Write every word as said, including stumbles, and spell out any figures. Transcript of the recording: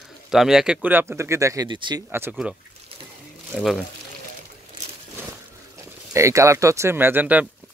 তো আমি এক এক করে আপনাদেরকে দেখিয়ে দিচ্ছি। আচ্ছা ঘুরো এভাবে। এই কালারটা হচ্ছে ম্যাজেন্টা।